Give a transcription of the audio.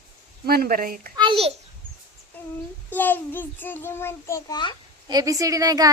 म्हण बरं एक. आली. ABCD म्हणते का? ABCD नाही.